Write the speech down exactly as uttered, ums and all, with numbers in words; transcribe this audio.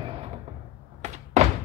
(no speech)